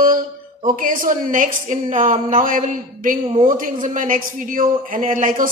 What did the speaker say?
Okay, so next in now I will bring more things in my next video, and like a